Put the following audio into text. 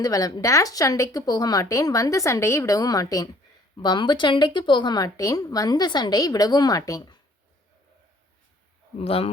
வளம். டேஷ் சண்டைக்கு போக மாட்டேன், வந்த சண்டையை விடவும் மாட்டேன். வம்பு சண்டைக்கு போக மாட்டேன், வந்த சண்டையை விடவும் மாட்டேன். வம்பு.